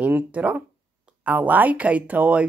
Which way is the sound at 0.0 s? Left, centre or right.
Right.